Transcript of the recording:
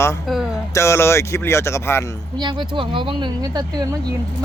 เออ เจอเลยคลิปเรียวจักรพันธ์ กูยังไปถ่วงเอาบางหนึ่งเห็นตาเตือนมายืน